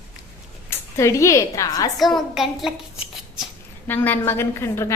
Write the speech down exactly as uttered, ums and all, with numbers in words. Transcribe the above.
ತಡಿಯೇ ತ್ರಾಸ್. ಗಂಟ್ಲ ಕಿಚ್ ಕಿಚ್. ನಂಗೆ ನನ್ನ ಮಗನ ಕಂಡ್ರೆ.